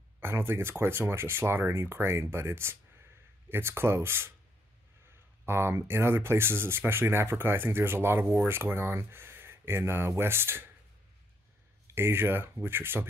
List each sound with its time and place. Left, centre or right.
0.2 s speech: right
5.4 s speech: right
11.9 s speech: right